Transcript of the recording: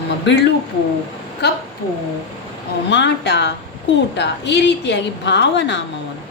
ಬಿಳುಪು, ಕಪ್ಪು, ಮಾಟ, ಕೂಟ, ಈ ರೀತಿಯಾಗಿ ಭಾವನಾಮವನ್ನು.